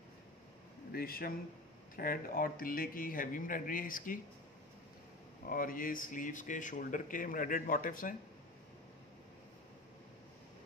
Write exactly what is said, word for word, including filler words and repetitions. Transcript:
रेशम थ्रेड और तिल्ले की हैवी एम्ब्रॉयडरी है इसकी। और ये स्लीव्स के शोल्डर के एम्ब्रॉयडर्ड मोटिव्स हैं।